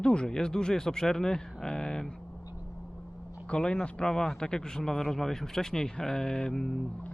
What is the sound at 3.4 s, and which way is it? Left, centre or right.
A man's voice, centre.